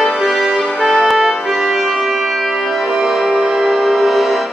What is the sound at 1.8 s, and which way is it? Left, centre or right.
Music, centre.